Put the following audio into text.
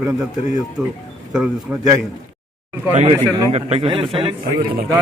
అభినందన తెలియజేస్తూ సెలవు తీసుకున్న. జై హింద్. కార్పొరేషన్లో.